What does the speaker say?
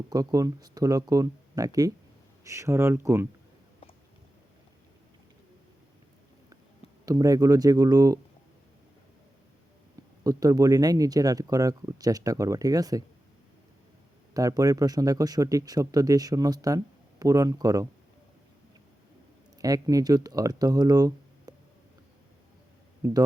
সূক্ষ্মকোণ, স্থূলকোণ নাকি সরল কোণ? তোমরা এগুলো যেগুলো উত্তর বলি নাই নিজেরা করার চেষ্টা করবা, ঠিক আছে? তারপরে প্রশ্ন দেখো, সঠিক শব্দ দিয়ে শূন্যস্থান পূরণ করো। এক নিযুত অর্থ হলো।